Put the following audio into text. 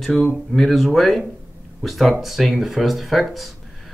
2 meters away, we start seeing the first effects.